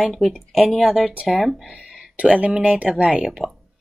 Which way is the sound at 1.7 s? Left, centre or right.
Centre.